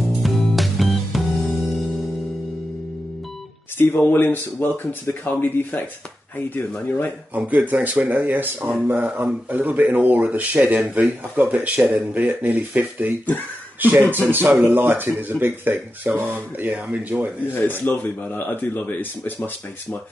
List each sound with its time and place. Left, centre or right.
0.2 s music: centre
3.7 s speech: left
7.3 s speech: right
13.7 s speech: right
17.6 s speech: left